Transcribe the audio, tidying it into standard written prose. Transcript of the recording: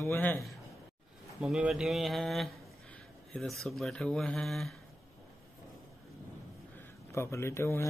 हुए हैं, मम्मी बैठी हुई हैं, इधर सब बैठे हुए हैं, पापा लेटे हुए हैं।